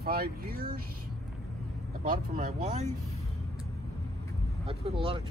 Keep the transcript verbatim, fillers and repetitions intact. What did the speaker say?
Five years. I bought it for my wife. I put a lot of